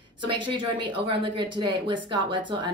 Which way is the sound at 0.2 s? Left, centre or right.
Centre.